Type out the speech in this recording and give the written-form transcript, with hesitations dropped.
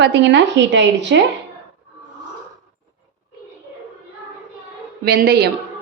பார்த்தீங்கன்னா ஹீட் ஆயிடுச்சு. வெந்தயம்.